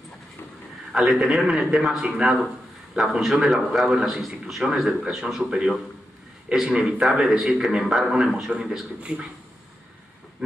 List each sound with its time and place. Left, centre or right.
0.9 s a man's voice: centre
9.1 s speech: right